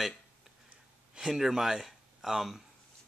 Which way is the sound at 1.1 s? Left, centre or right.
Centre.